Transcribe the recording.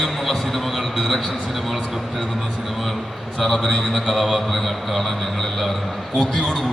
ഉള്ള സിനിമകൾ, ഡയറക്ഷൻ സിനിമകൾ, സ്ക്രിപ്റ്റ് എഴുതുന്ന സിനിമകൾ, സാർ അഭിനയിക്കുന്ന കഥാപാത്രങ്ങൾ കാണാൻ ഞങ്ങളെല്ലാവരും കൊതിയോടുകൂടി.